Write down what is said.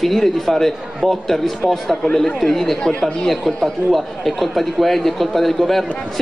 Finire di fare botta e risposta con le letterine, è colpa mia, è colpa tua, è colpa di quelli, è colpa del governo.